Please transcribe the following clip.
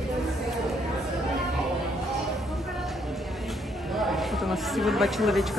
Вот у нас всего два человечка.